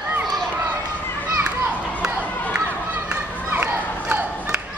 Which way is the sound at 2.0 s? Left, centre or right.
Centre.